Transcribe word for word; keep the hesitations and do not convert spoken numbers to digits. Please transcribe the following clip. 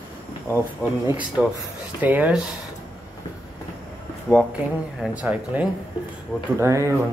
of a mix of stairs, walking and cycling. So today on